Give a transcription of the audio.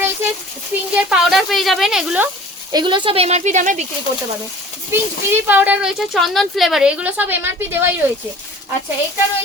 রয়েছে স্পিঞ্জের পাউডার পেয়ে যাবেন, এগুলো এগুলো সব এমআরপি দামে বিক্রি করতে পারবেন। স্পিঞ্জ বিবি পাউডার রয়েছে চন্দন ফ্লেভার, এগুলো সব এমআরপি দেওয়াই রয়েছে। আচ্ছা, এটা রয়েছে।